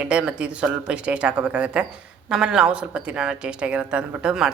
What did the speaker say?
ಮತ್ತು ಇದು ಸ್ವಲ್ಪ ಇಷ್ಟೇ ಇಷ್ಟು ಹಾಕೋಬೇಕಾಗುತ್ತೆ. ನಮ್ಮನೇಲಿ ನಾವು ಸ್ವಲ್ಪ ತಿನ್ನೋಣ, ಟೇಸ್ಟಾಗಿರುತ್ತೆ ಅಂದ್ಬಿಟ್ಟು.